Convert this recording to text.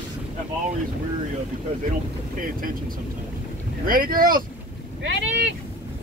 I'm always weary of because they don't pay attention sometimes. You ready, girls? Ready?